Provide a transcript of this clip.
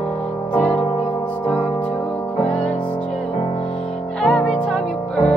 Didn't even stop to question. Every time you burn.